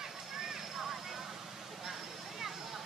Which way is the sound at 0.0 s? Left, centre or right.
Centre.